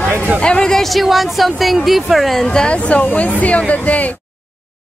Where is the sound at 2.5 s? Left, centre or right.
Centre.